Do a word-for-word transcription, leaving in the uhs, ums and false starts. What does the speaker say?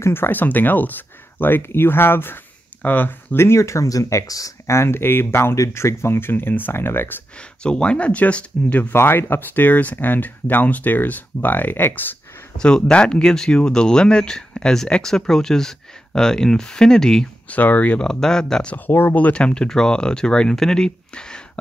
Can try something else. Like you have uh, linear terms in x and a bounded trig function in sine of x. So why not just divide upstairs and downstairs by x? So that gives you the limit as x approaches uh, infinity. Sorry about that. That's a horrible attempt to draw, uh, to write infinity.